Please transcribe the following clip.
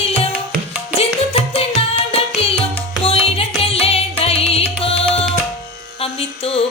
জিন্দা থাকতে না ডাকিল, মইরা গেলে ডাইকো। আমি তো।